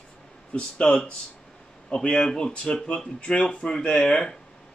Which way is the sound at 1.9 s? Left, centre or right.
Centre.